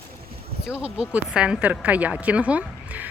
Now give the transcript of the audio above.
З цього боку центр каякінгу.